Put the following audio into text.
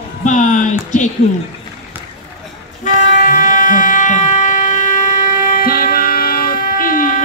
By Jacob. Time out.